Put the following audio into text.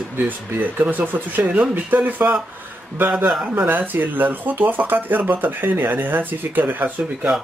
USB كما سوف تشاهدون. بالتالي فبعد عمل هذه الخطوة فقط اربط الحين يعني هاتفك بحاسوبك.